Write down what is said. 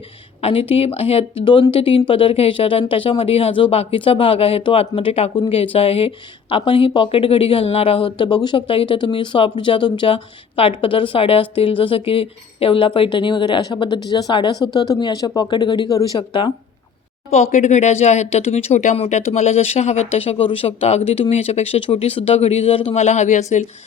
आणि ती ह्या 2 ते 3 पदर घ्यायच्या आहेत आणि त्याच्यामध्ये हा जो बाकीचा भाग आहे तो आतमध्ये टाकून घ्यायचा आहे. आपण ही पॉकेट घडी घालणार आहोत. तर बघू शकता इथे तुम्ही सॉफ्ट ज्या तुमच्या काठपदर साड्या असतील, जसं की येवला पैठणी वगैरे अशा पद्धतीच्या साड्यासुद्धा तुम्ही अशा पॉकेट घडी करू शकता. पॉकेट घड्या ज्या आहेत त्या तुम्ही छोट्या मोठ्या तुम्हाला जशा हव्यात तशा करू शकता. अगदी तुम्ही ह्याच्यापेक्षा छोटीसुद्धा घडी जर तुम्हाला हवी असेल.